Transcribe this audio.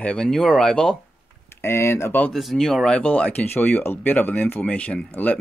I have a new arrival, and about this new arrival, I can show you a bit of an information. Let